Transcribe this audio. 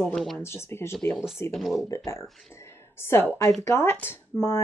Silver ones just because you'll be able to see them a little bit better. So I've got my